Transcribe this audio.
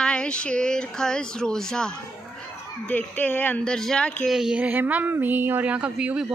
है शेर खस रोज़ा, देखते हैं अंदर जाके। ये रहे मम्मी और यहाँ का व्यू भी।